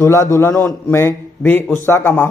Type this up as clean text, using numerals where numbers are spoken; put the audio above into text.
दूल्हा दुल्हनों में भी उत्साह का माहौल।